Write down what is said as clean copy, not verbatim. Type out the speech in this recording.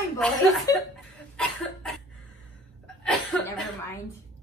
Boys. Never mind.